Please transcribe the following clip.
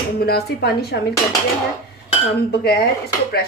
मुनासिब पानी शामिल कर दिया है। हम बगैर इसको प्रेशर।